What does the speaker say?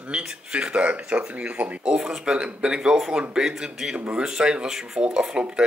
Niet vegetarisch, dat in ieder geval niet. Overigens ben ik wel voor een betere dierenbewustzijn. Want als je bijvoorbeeld afgelopen tijd